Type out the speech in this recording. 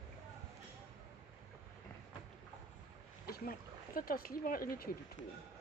Ich würde das lieber in die Tüte tun.